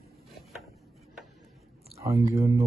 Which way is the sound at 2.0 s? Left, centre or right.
Centre.